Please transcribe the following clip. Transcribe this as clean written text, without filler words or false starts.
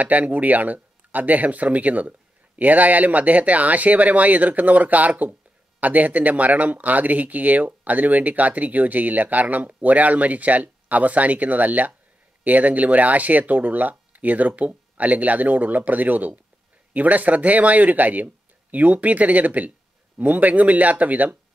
മാറ്റാൻ കൂടിയാണ് അദ്ദേഹം ശ്രമിക്കുന്നത്. ഏതായാലും അദ്ദേഹത്തെ ആശയപരമായി എതിർക്കുന്നവർക്കാർക്കും അദ്ദേഹത്തിന്റെ മരണം ആഗ്രഹിക്കുകയോ അതിനുവേണ്ടി കാത്തിരിക്കുകയോ ചെയ്യില്ല. കാരണം ഒരാൾ മരിച്ചാൽ അവസാനിക്കുന്നതല്ല ഏതെങ്കിലും ഒരാശയത്തോടുള്ള എതിർപ്പും അല്ലെങ്കിൽ അതിനോടുള്ള പ്രതിരോധവും. ഇവിടെ ശ്രദ്ധേയമായ ഒരു കാര്യം, UP തെരഞ്ഞെടുപ്പിൽ മുമ്പെങ്ങുമില്ലാത്ത വിധം